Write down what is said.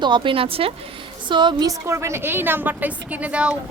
Open আছে। So miss করবেন এই নাম্বারটা স্ক্রিনে দেওয়া।